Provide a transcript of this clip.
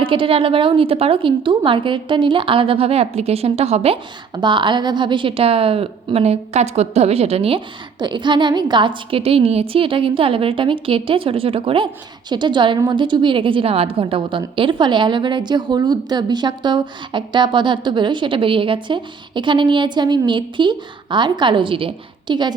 মার্কেটের অ্যালোভেরাও নিতে পারো, কিন্তু মার্কেটেরটা নিলে আলাদাভাবে অ্যাপ্লিকেশনটা হবে বা আলাদাভাবে সেটা মানে কাজ করতে হবে সেটা নিয়ে। তো এখানে আমি গাছ কেটেই নিয়েছি। এটা কিন্তু অ্যালোভেরাটা আমি কেটে ছোটো ছোটো করে সেটা জলের মধ্যে চুবিয়ে রেখেছিলাম আধ ঘন্টা মতন। এর ফলে অ্যালোভেরার যে হলুদ বিষাক্ত একটা পদার্থ বেরোয় সেটা বেরিয়ে গেছে। এখানে নিয়েছি আমি মেথি আর কালো জিরে, ঠিক আছে।